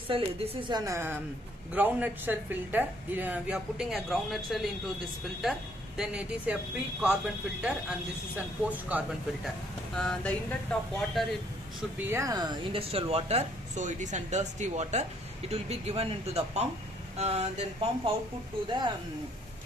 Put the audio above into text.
This is an groundnut shell filter. We are putting a groundnut shell into this filter. Then it is a pre-carbon filter and this is a post-carbon filter. The inlet of water, it should be a industrial water, so it is a dusty water. It will be given into the pump. Then pump output to the